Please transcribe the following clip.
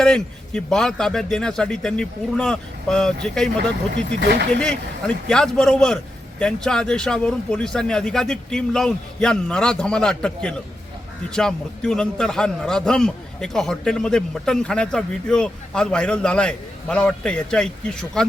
करेन की बाळ ताब्यात देण्यासाठी त्यांनी पूर्ण जे काही मदत होती ती देऊ केली आणि त्याचबरोबर त्यांच्या आदेशावरून पोलिसांनी अधिकाधिक टीम लावून या नराधमाला अटक केलं. तिच्या मृत्यूनंतर हा नराधम एका हॉटेलमध्ये मटण खाण्याचा व्हिडिओ आज व्हायरल झाला आहे. मला वाटतं याच्या इतकी शोकांत.